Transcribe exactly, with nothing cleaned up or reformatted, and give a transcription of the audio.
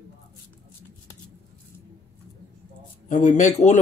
And we make all